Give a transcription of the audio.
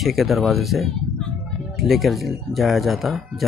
के दरवाजे से लेकर जाया जाता।